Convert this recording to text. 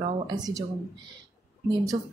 हो ऐसी जगहों में। Names of.